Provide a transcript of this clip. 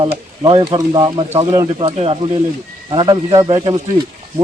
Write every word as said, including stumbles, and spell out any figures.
లో ఎఫర్ ఉందా, మరి చదువులో ఉంటే ఇప్పుడు అంటే అటువంటి ఏం లేదు. Anatomy, physiology, biochemistry.